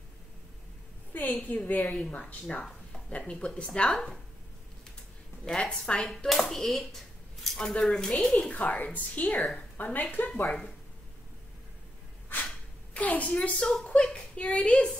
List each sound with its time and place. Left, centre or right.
1.1 s a woman's voice: left
5.4 s speech: centre
6.0 s speech: centre
8.5 s a woman's voice: left
9.3 s speech: centre
9.6 s a woman's voice: left
10.4 s speech: centre
12.9 s a woman's voice: left